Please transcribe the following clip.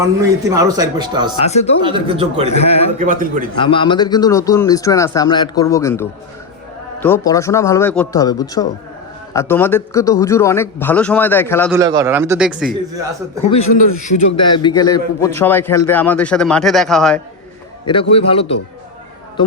অন্য ইতিম আরো 4-5টা আছে। আছে তো? তাদেরকে যোগ করে দিই, হ্যাঁ। তাদেরকে বাতিল করে দিই। আমাদের কিন্তু নতুন স্টুডেন্ট আছে, আমরা অ্যাড করব কিন্তু। তো পড়াশোনা ভালোভাবে করতে হবে, বুঝছো? আর তোমাদেরকে তো হুজুর অনেক ভালো সময় দেয় খেলাধুলা করার, আমি তো দেখছি খুবই সুন্দর সুযোগ দেয় বিকেলে সবাই খেলতে, আমাদের সাথে মাঠে দেখা হয়, এটা খুবই ভালো তো।